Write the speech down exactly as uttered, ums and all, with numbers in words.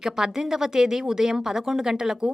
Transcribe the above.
ఇక పద్దెనిమిదవ తేదీ ఉదయం పదకొండు గంటలకు.